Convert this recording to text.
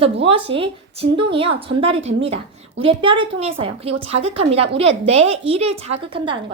그래서 무엇이 진동이요, 전달이 됩니다. 우리의 뼈를 통해서요. 그리고 자극합니다. 우리의 뇌 이를 자극한다는 거야.